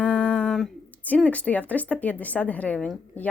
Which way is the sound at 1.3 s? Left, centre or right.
Left.